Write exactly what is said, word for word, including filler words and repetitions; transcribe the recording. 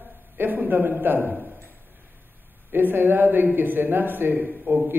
es fundamental. Esa edad en que se nace o que